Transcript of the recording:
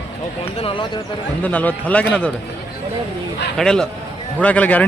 1.40 ಹೇಳ್ತಾರೆ. 1.40. ಹಲ್ಲಾಗೇನದವ್ರಿ? ಕಡೆಯಲ್ಲ. ಹುಡಾಕೆಲ್ಲ ಗ್ಯಾರಂಟಿ.